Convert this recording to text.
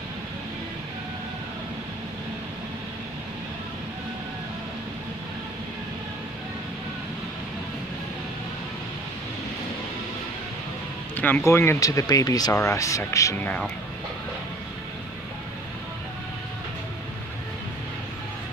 I'm going into the Babies R Us section now.